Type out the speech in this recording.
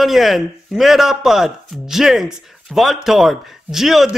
Onion, Metapod, Jynx, Voltorb, Geodude.